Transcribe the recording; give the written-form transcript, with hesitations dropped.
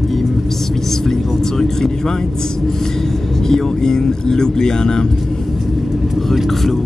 Im Swiss-Flieger zurück in die Schweiz. Hier in Ljubljana. Rückflug.